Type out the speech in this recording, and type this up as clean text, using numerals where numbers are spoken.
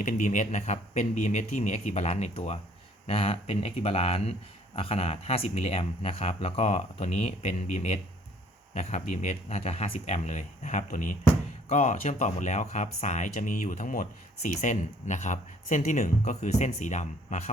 เป็น BMS นะครับ เป็น BMS ที่มี Active Balance ในตัวนะฮะ เป็น Active Balance ขนาด 50 มิลลิแอมนะครับ แล้วก็ตัวนี้เป็น BMS นะครับ BMS น่าจะ 50 แอมป์เลยนะครับ ตัวนี้ก็เชื่อมต่อหมดแล้วครับ สายจะมีอยู่ทั้งหมด 4 เส้นนะครับ เส้นที่ 1 ก็คือเส้นสีดำมาเข้า